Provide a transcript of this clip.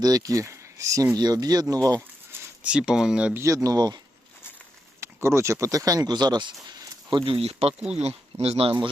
Деякі сім'ї об'єднував, ці, по-моєму, не об'єднував. Коротше, потихеньку зараз ходю, їх пакую. Не знаю, може.